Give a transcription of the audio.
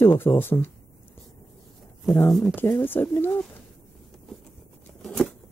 Still looks awesome. But okay, let's open him up.